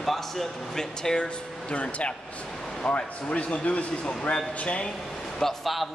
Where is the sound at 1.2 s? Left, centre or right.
Left.